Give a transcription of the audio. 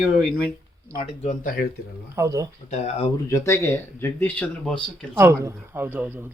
Invent ಮಾಡಿದ್ದು ಅಂತ ಹೇಳ್ತಿರಲ್ವ? ಹೌದು. ಬಟ್ ಅವ್ರ ಜೊತೆಗೆ ಜಗದೀಶ್ ಚಂದ್ರ ಬೋಸ್ ಕೆಲಸ ಮಾಡಿದ್ರು. ಹೌದು.